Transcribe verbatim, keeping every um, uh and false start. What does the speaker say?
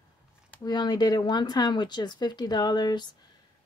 We only did it one time, which is fifty dollars.